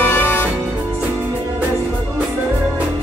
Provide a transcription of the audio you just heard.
Si eres la dulce.